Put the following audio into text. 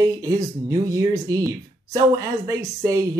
Is New Year's Eve. So as they say